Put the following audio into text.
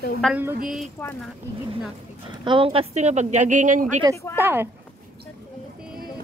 Talo di kuana, igid na. Awang kasi nga pagjagingan di kasta.